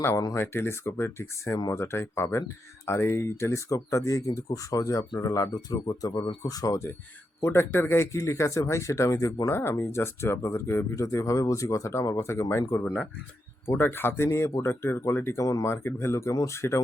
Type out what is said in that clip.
আমার মনে হয় টেলিস্কোপের ঠিক সেম মজাটাই পাবেন। আর এই টেলিস্কোপটা দিয়ে কিন্তু খুব সহজে আপনারা লাড্ডু থ্রো করতে পারবেন খুব সহজে। প্রোডাক্টের গায়ে কী লেখা আছে ভাই সেটা আমি দেখবো না, আমি জাস্ট আপনাদেরকে ভিডিওতে এভাবে বলছি কথাটা, আমার কথাকে মাইন্ড করবেন না। প্রোডাক্ট হাতে নিয়ে প্রোডাক্টের কোয়ালিটি কেমন, মার্কেট ভ্যালু কেমন সেটা।